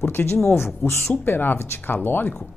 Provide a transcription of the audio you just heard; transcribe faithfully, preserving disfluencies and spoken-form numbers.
Porque, de novo, o superávit calórico